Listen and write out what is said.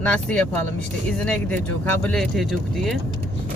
Nasıl yapalım işte izine gidecek, kabul edecek diye.